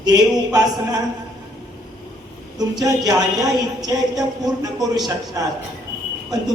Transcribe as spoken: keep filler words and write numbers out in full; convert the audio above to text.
देव उपासना तुमच्या ज्या ज्या इच्छा आहेत त्या पूर्ण करू शकतात, पण.